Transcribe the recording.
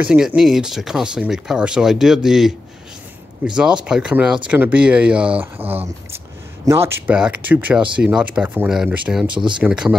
Everything it needs to constantly make power. So I did the exhaust pipe coming out. It's going to be a notchback, tube chassis notchback from what I understand. So this is going to come